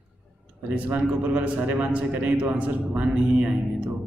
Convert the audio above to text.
पहले इस 1 को ऊपर वाले सारे 1 से करेंगे तो आंसर 1 ही आएंगे। तो।